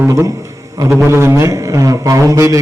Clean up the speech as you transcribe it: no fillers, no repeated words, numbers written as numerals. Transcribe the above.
ഉള്ളതും അതുപോലെ തന്നെ പാവുമ്പയിലേക്ക്.